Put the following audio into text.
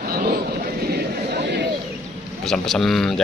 Pesan-pesan.